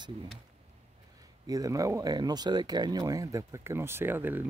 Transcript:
Sí. Y de nuevo, no sé de qué año es, después que no sea del